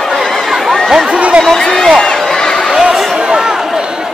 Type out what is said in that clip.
몸 숙이고, 몸 숙이고.